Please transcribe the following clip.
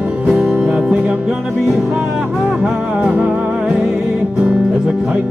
I think I'm gonna be high as a kite.